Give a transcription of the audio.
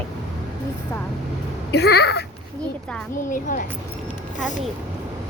23 23 มึงมีเท่าไหร่ 50